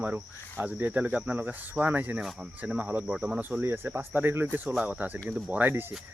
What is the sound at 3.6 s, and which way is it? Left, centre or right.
Speech, right.